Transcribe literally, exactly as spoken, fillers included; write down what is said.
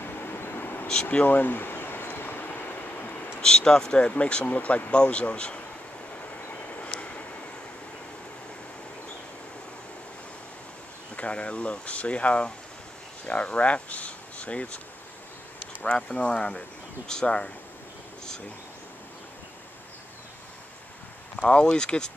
Spewing stuff that makes them look like bozos. Look how that looks. See how, see how it wraps? See, it's, it's wrapping around it. Oops, sorry. See? Always gets